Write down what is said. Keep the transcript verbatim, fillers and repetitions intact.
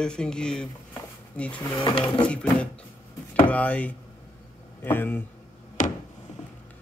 Everything you need to know about keeping it dry and.